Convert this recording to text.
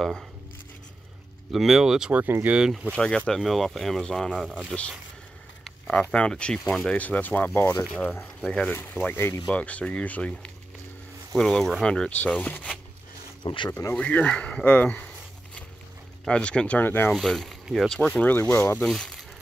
The mill, it's working good, which I got that mill off of Amazon. I found it cheap one day, so that's why I bought it. They had it for like 80 bucks. They're usually a little over 100, so I'm tripping over here. I just couldn't turn it down, but yeah, it's working really well. I've been